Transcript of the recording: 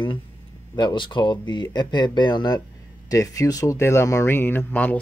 That was called the Épée Bayonet de Fusil de la Marine Model